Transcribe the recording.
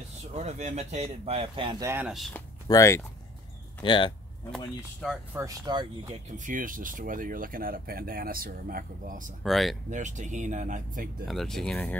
It's sort of imitated by a pandanus. Right. Yeah. And when you first start, you get confused as to whether you're looking at a pandanus or a macroglossa. Right. And there's Tahina, and I think that... And there's Tahina here.